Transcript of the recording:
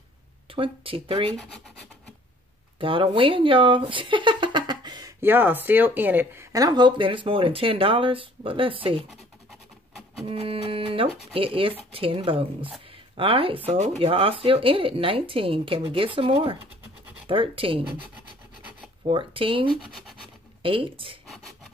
23. Gotta win, y'all. Y'all still in it. And I'm hoping it's more than $10, but let's see. Nope, it is 10 bones. All right, so y'all are still in it. 19. Can we get some more? 13, 14, 8,